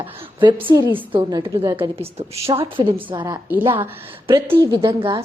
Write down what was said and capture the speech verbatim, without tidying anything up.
Web సిరీస్తో నటులుగా కనిపిస్తూ, short films ద్వారా ఇలా ప్రతి విధంగా.